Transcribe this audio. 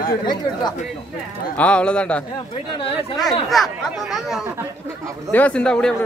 அவ்வளோதான்டா. திவாஸ் இந்தா. அப்படியே.